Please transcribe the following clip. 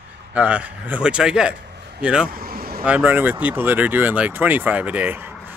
Which I get, you know? I'm running with people that are doing like 25 a day.